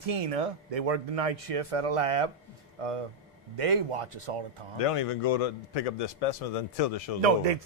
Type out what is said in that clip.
Tina, they work the night shift at a lab. They watch us all the time. They don't even go to pick up their specimens until the show's over.